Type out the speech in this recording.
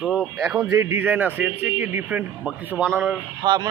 তো এখন যে ডিজাইন আছে এর চেয়ে কি ডিফারেন্ট কিছু বানানোর? হ্যাঁ।